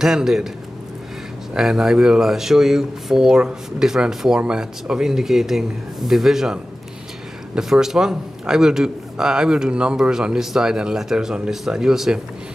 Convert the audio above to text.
Intended. And I will show you four different formats of indicating division. The first one, I will do numbers on this side and letters on this side. You'll see.